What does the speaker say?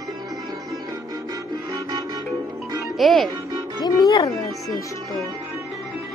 ¿Qué mierda es esto?